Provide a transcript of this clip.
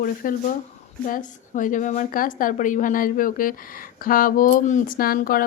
করে ফেলবো, ব্যাস হয়ে যাবে আমার কাজ। তারপরে ইভান আসবে, ওকে খাওয়াবো, স্নান করাবো।